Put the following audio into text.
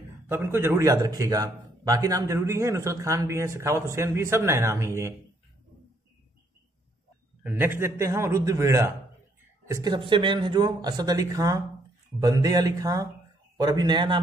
तो आप इनको जरूर याद रखिएगा। बाकी नाम जरूरी है, नुसरत खान भी हैं, सखावत हुसैन भी, सब नए नाम ही ये। नेक्स्ट देखते हैं हम रुद्रवीणा। इसके सबसे मेन है जो असद अली खां, बंदे अली खां और अभी नया नाम।